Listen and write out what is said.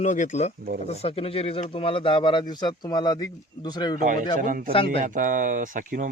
घेतलं. आता सकिनोचे रिझल्ट तुम्हाला 10-12 दिवसात तुम्हाला अधिक दुसऱ्या व्हिडिओमध्ये आपण याच्यानंतर मी सांगता येईल. आता सकिनो.